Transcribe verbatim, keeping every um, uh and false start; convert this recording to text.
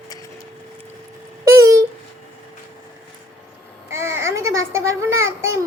আমি তো বাঁচতে পারবো না, তাই।